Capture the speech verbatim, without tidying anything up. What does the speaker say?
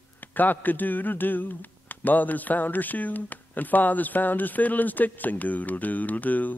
Cock-a-doodle-doo. Mother's found her shoe, and father's found his fiddle and stick. Sing doodle doodle doo.